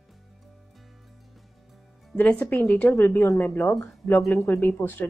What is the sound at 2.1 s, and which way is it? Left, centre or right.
Speech, left.